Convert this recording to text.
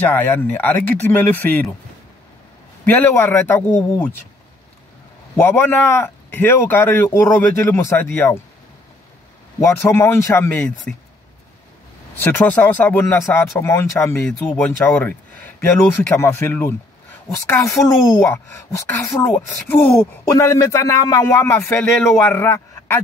Ya nne a re kitimele felo. Bjale wa reta ko o botše. Wa bona he o ka re o robetše le mosadi yao, wa thoma o ntšha meetse, setho sa sa bonna sa thoma o ntšha meetse, o bontšha gore bjale o fihla mafelelong. O se ka foloa, o se ka foloa. Yo, o na le metsana a mangwe a mafelelo wa rra. A.